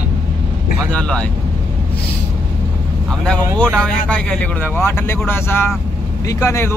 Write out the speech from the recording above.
मजा लो आए। हम देखो वोट हमें काई काई लिखोड़ो देखो, अठे लिखोड़ो ऐसा बीकानेर।